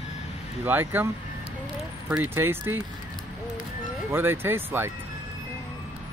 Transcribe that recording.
You like them? Mm-hmm. Pretty tasty? Mm-hmm. What do they taste like?